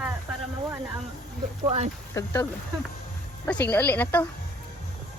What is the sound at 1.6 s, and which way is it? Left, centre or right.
Speech, right.